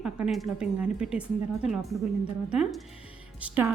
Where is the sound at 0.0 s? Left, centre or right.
Centre.